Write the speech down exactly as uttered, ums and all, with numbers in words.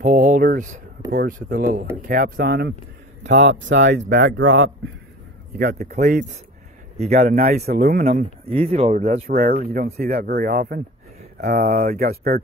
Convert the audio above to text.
Pole holders, of course, with the little caps on them. Top, sides, backdrop. You got the cleats. You got a nice aluminum easy loader. That's rare. You don't see that very often. Uh, you got spare